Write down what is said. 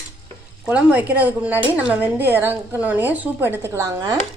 குழம்பு வைக்கிறதுக்கு முன்னாடி நம்ம வெந்து இறக்கணுன்னே சூப் எடுத்துக்கலாங்க.